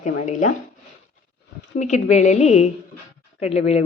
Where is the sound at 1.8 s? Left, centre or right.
Left.